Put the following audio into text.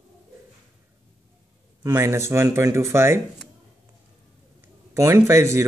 minus 1.25, 0.50.